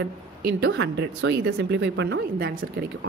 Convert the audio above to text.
Into 100. So இதை simplify பண்ணோம், இந்த ஆன்சர் கிடைக்கும்.